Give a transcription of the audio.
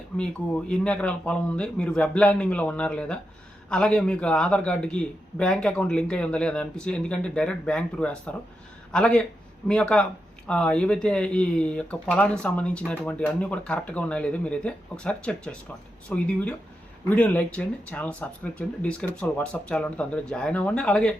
మీకు ఎన్ని ఎకరాల పొలం ఉంది, మీరు వెబ్ ల్యాండింగ్లో ఉన్నారు లేదా, అలాగే మీకు ఆధార్ కార్డుకి bank account link అయ్యి ఉందా లేదా అనిపిస్తుంది, ఎందుకంటే direct bank through వేస్తారు. అలాగే మీ యొక్క ఏవైతే ఈ యొక్క పొలానికి సంబంధించినటువంటి అన్నీ కూడా కరెక్ట్గా ఉన్నాయో లేదో మీరైతే ఒకసారి చెక్ చేసుకోండి. సో ఇది వీడియోని లైక్ చేయండి, ఛానల్ సబ్స్క్రైబ్ చేయండి, డిస్క్రిప్షన్లో వాట్సాప్ ఛానల్ ఉంటుంది, అందులో జాయిన్ అవ్వండి. అలాగే.